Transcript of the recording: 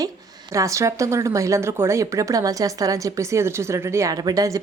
రాష్ట్ర వ్యాప్తంగా ఉన్న మహిళలందరూ కూడా ఎప్పుడెప్పుడు అమలు చేస్తారని చెప్పేసి ఎదురు చూసినటువంటి ఆడబిడ్డ అని.